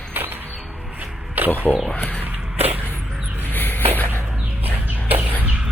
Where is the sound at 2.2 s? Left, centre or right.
Right.